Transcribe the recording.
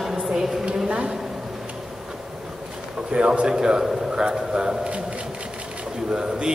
Safe from doing that? Okay, I'll take a crack at that. I'll do the.